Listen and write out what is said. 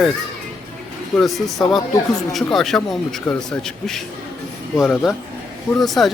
Evet. Burası sabah 9.30 akşam 10.30 arası açıkmış bu arada. Burada sadece